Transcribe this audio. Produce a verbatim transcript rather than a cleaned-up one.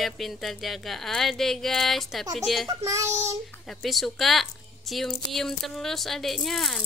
Dia pintar jaga adik guys, tapi, dia Tapi tetap main. Tapi suka cium-cium terus adiknya.